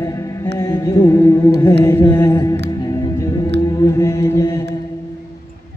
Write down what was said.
Haeq jov haeq jae, haeq jov haeq jae.